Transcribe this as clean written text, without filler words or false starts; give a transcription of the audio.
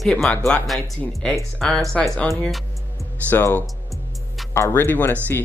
Hit my Glock 19X iron sights on here. So I really want to see